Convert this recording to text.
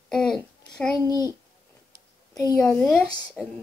And shiny PLS and.